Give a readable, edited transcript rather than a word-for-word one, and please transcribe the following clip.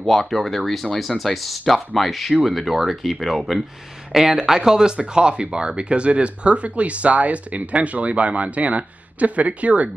Walked over there recently since I stuffed my shoe in the door to keep it open. And I call this the coffee bar because it is perfectly sized, intentionally by Montana, to fit a Keurig.